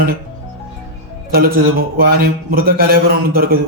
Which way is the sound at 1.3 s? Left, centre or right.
Right.